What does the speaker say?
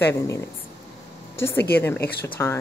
7 minutes, just to give them extra time.